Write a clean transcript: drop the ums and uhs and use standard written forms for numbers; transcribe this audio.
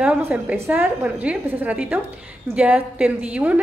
Vamos a empezar. Bueno, yo ya empecé hace ratito, ya tendí una.